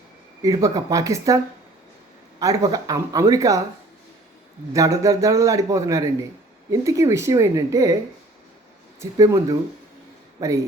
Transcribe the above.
ఇటుపక్క పాకిస్తాన్, అటుపక్క అమెరికా దడదడదడలాడిపోతున్నారండి. ఇంతకీ విషయం ఏంటంటే చెప్పే ముందు మరి.